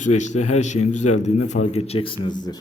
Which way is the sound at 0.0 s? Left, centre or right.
Left.